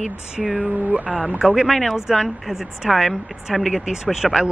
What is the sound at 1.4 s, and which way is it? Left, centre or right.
Speech, centre.